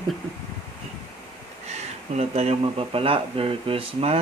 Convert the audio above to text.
Wala tayong mapapala. Merry Christmas.